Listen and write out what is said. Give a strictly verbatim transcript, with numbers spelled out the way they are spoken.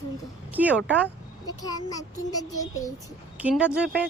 কি ওটা? খেলনা কিন্ডার জয় পেয়েছি। কিন্ডার জয় পেয়েছো?